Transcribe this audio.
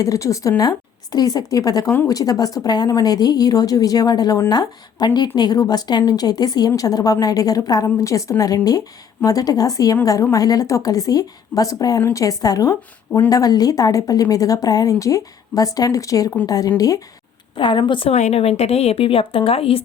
ఎదురు చూస్తున్న స్త్రీ శక్తి పథకం ఉచిత బస్సు ప్రయాణం అనేది ఈ రోజు విజయవాడలో ఉన్న పండిట్ నెహ్రూ బస్ స్టాండ్ నుంచి అయితే సీఎం చంద్రబాబు నాయుడు గారు ప్రారంభం చేస్తున్నారండి. మొదటగా సీఎం గారు మహిళలతో కలిసి బస్సు ప్రయాణం చేస్తారు. ఉండవల్లి, తాడేపల్లి మీదుగా ప్రయాణించి బస్ స్టాండ్కి చేరుకుంటారండి. ప్రారంభోత్సవం అయిన వెంటనే ఏపీ వ్యాప్తంగా ఈ